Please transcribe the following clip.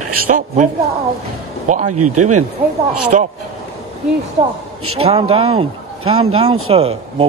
Stop. Take that out. What are you doing? Take that out. Stop. You stop. Just calm down. Calm down, sir. Well,